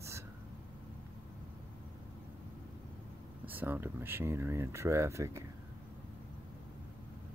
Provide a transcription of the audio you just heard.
The sound of machinery and traffic.